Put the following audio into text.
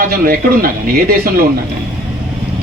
సమాజంలో ఎక్కడున్నా కానీ, ఏ దేశంలో ఉన్నా కానీ.